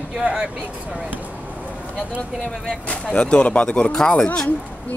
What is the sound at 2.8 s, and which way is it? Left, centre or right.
Speech, left.